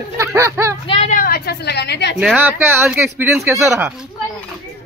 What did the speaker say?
नहीं, अच्छा से लगाने दे। नेहा, आपका आज का एक्सपीरियंस कैसा रहा?